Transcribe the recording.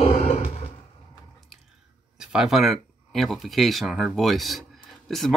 500 amplification on her voice. This is